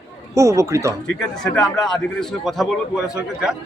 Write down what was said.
খুব উপকৃত হন। ঠিক আছে, সেটা আমরা আধিকারিকের সঙ্গে কথা বলবো, দুয়ারে সরকার যা।